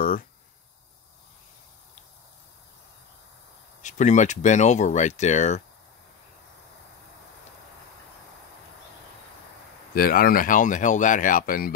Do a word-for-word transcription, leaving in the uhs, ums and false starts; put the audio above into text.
It's pretty much bent over right there. That I don't know how in the hell that happened.